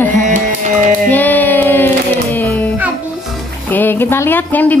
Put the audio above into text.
Yeay. Oke, kita lihat yang di